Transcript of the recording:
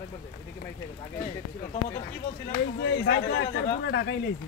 তোমাদের কি বলছিলাম? এই যে ভাই তো একটা পুরো ঢাকাই লাইছে।